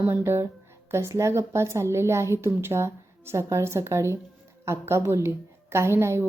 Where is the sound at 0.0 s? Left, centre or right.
Right.